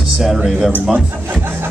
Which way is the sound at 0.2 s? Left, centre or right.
Centre.